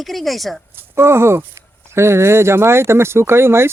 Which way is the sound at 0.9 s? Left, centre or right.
Right.